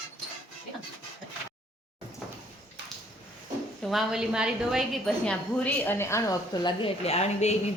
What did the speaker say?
તો વાવલી મારી દોવાઈ ગઈ, પછી આ ભૂરી અને આનો હપ્તો લાગે, એટલે આની બેયની.